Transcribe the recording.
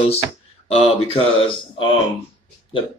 Because the